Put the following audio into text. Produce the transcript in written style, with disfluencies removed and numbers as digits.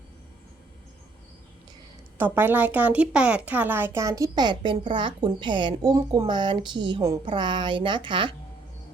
ต่อไปรายการที่ 8 ค่ะ รายการที่ 8 เป็นพระขุนแผนอุ้มกุมารขี่หงพรายนะคะ